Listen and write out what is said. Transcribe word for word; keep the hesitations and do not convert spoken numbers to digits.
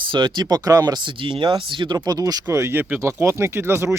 Типа крамер сидіння з гідроподушкою, є підлокотники для зручності.